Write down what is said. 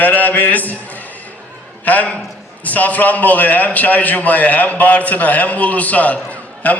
Beraberiz. Hem Safranbolu'ya, hem Çaycuma'ya, hem Bartın'a, hem Ulus'a, hem